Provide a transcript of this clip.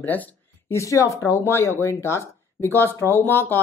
Breast. History of trauma you are going to ask, because trauma